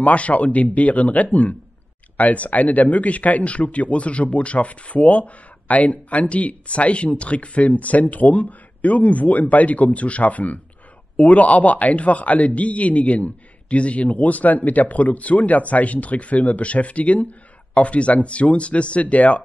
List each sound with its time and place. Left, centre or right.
0.0 s a man's voice: left